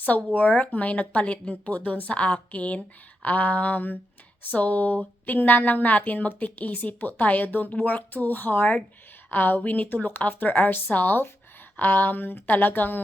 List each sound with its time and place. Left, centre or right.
0.0 s speech: left